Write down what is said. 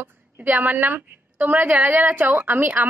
যদি আমার নাম তোমরা যারা যারা চাও আমি।